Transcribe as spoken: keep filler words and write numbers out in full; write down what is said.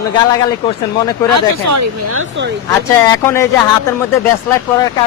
গালাগালি করছেন, মনে করে দেখেন। আচ্ছা সরি ভাইয়া, সরি। আচ্ছা, এখন এই যে হাতের মধ্যে ব্রেসলেট পরার।